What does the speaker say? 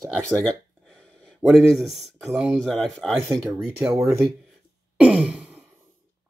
Actually, I got what it is is colognes that I think are retail worthy.